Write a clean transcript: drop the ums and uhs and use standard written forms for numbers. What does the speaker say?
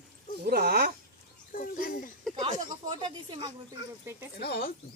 ఊరా? కాదు, ఒక ఫోటో తీసి మాకు పెట్టేసి.